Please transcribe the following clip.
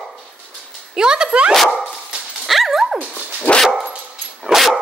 You want to play? Ah, no.